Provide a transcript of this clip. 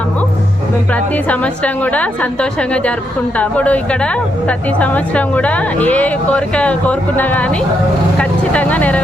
మేము ప్రతి సంవత్సరం కూడా సంతోషంగా జరుపుకుంటాము. ఇప్పుడు ఇక్కడ ప్రతి సంవత్సరం కూడా ఏ కోరిక కోరుకున్నా కానీ ఖచ్చితంగా.